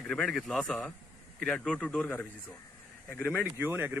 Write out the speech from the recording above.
Agreement घेतलो आसा कित्याक door two door गार्बेजीचो agreement घेवन.